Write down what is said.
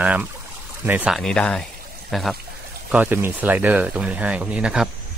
น้ำ ในสระนี้ได้นะครับ ก็จะมีสไลเดอร์ตรงนี้ให้ตรงนี้นะครับ